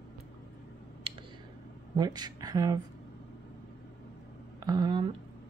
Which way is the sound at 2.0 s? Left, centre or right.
Centre.